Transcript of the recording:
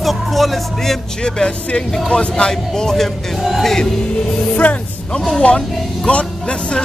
Call his name Jabez, saying, because I bore him in pain. Friends, number one, God blesses.